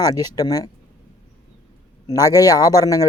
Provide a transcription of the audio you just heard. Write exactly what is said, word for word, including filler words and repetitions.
அதிர்ஷ்டமே. நகை ஆபரணங்கள்.